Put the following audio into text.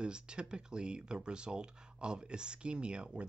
Is typically the result of ischemia or